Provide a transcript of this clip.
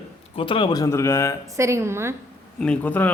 கொத்தரங்காய் பறிச்சு வந்திருக்கேன். சரிங்கம்மா. இன்னைக்கு கொத்தரங்காய்.